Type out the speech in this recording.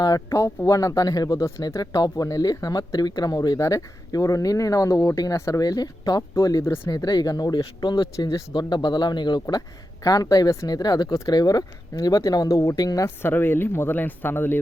Top 1 ಅಂತಾನೆ ಹೇಳ್ಬೋದು ಸ್ನೇಹಿತರೆ. ಟಾಪ್ 1ನಲ್ಲಿ ನಮ್ಮ ತ್ರಿವಿಕ್ರಮ್ ಅವರು ಇದ್ದಾರೆ. ಇವರು ನಿನ್ನಿನ ಒಂದು ವೋಟಿಂಗ್ನ ಸರ್ವೆಯಲ್ಲಿ ಟಾಪ್ 2 ಅಲ್ಲಿ ಇದ್ದರು ಸ್ನೇಹಿತರೆ. ಈಗ ನೋಡಿ, ಎಷ್ಟೊಂದು ಚೇಂಜಸ್, ದೊಡ್ಡ ಬದಲಾವಣೆಗಳು ಕೂಡ ಕಾಣ್ತಾ ಇವೆ ಸ್ನೇಹಿತರೆ. ಅದಕ್ಕೋಸ್ಕರ ಇವರು ಇವತ್ತಿನ ಒಂದು ವೋಟಿಂಗ್ನ ಸರ್ವೆಯಲ್ಲಿ ಮೊದಲನೇ ಸ್ಥಾನದಲ್ಲಿ.